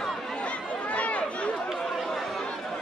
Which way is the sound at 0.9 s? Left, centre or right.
Left.